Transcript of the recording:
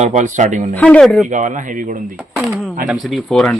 రూపాయలు స్టార్టింగ్ ఉన్నాయి. 100. ఇది కావాలన్నా హెవీ కూడా ఉంది ఐటమ్స్. ఇది 400.